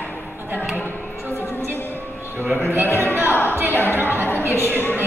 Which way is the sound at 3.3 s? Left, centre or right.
Left.